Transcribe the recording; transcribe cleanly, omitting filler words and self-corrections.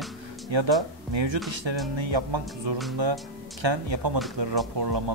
Ya da mevcut işlerini yapmak zorundayken yapamadıkları raporlamalar.